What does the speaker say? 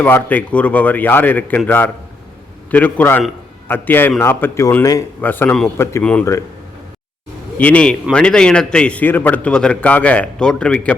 வார்த்தை கூறுபவர் யார் இருக்கின்றார்? திருக்குரான் அத்தியாயம் 41 வசனம் 33. இனி மனித இனத்தை சீர்படுத்துவதற்காக தோற்றுவிக்க.